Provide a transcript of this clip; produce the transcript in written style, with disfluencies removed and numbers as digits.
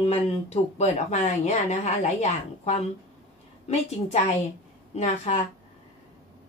มันถูกเปิดออกมาอย่างเงี้ยนะคะหลายอย่างความ ไม่จริงใจนะคะ